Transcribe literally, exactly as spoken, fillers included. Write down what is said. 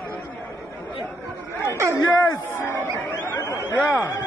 Yes. Yeah.